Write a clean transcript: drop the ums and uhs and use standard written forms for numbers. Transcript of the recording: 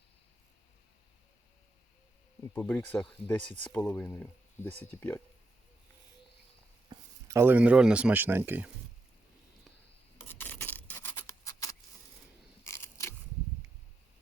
По бріксах 10,5, 10,5. Але він реально смачненький.